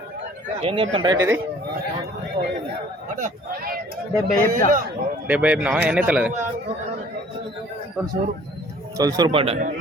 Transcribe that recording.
ఏం చెప్తాను రేట్ ఇది? 70 చెప్పినా. 70 చెప్పినావా? ఎన్ని తలది? తొలసూరు. తొలసూరు పడ్డ.